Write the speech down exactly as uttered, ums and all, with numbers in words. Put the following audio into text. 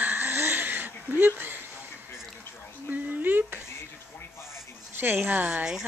Bloop. Bloop. Say hi.